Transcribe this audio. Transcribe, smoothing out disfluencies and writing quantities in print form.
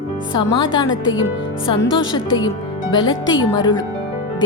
சமாதானத்தையும் சந்தோஷத்தையும் பலத்தையும் அருளும்.